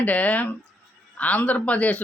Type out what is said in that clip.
అంటే ఆంధ్రప్రదేశ్.